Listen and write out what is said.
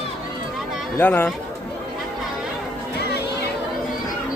Milana.